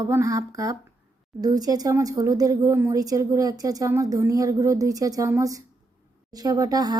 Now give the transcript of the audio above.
লবণ half cup, 2 চা চামচ হলুদের গুঁড়ো, মরিচের গুঁড়ো 1 চা চামচ, ধনিয়ার গুঁড়ো 2 চা চামচ, সরিষা বাটা।